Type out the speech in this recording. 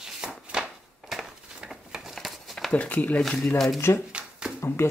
Per chi legge li legge, è un piacere.